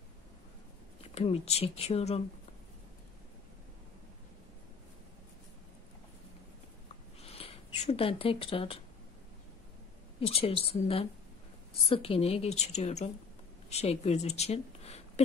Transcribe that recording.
İpimi çekiyorum. Şuradan tekrar içerisinden sık iğneye geçiriyorum. Göz için.